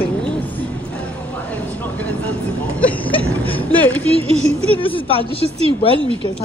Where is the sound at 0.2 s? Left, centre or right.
Centre.